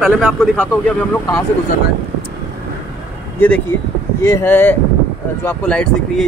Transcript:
पहले मैं आपको दिखाता हूँ कि अभी हम लोग कहाँ से गुजर रहे हैं। ये देखिए, ये है जो आपको लाइट्स दिख रही है।